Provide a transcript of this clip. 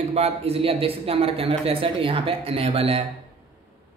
के बाद इजीली आप देख सकते हैं हमारा कैमरा प्रीसेट यहाँ पे एनेबल है।